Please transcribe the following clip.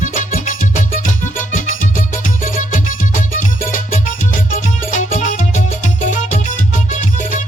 (no speech)